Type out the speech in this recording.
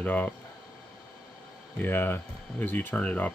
It up. Yeah, as you turn it up,